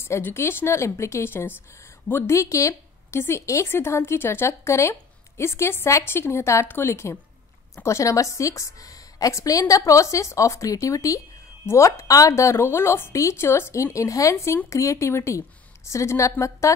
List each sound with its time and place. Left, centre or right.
0.0 s a woman's voice: left
2.3 s a woman's voice: left
13.9 s a woman's voice: left